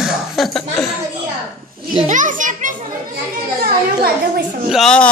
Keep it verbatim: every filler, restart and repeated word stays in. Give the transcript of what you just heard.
Mamma Maria. Però si è preso la cosa, guarda questo. No!